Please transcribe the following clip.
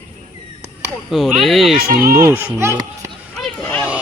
ওরে সুন্দর সুন্দর।